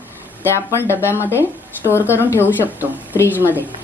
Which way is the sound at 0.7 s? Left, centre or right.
Left.